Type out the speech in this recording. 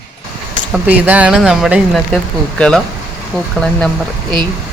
അപ്പോൾ ഇതാണ് നമ്മുടെ ഇന്നത്തെ പൂക്കളം, പൂക്കളം നമ്പർ 8.